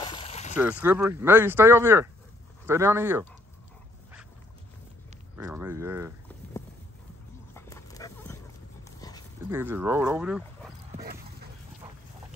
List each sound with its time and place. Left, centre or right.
0.0 s a sound: centre
0.6 s speech: centre
5.3 s speech: centre
7.5 s dog: centre
9.5 s speech: centre
11.0 s dog: right